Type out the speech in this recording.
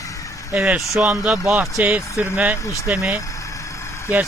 Evet, şu anda bahçeyi sürme işlemi.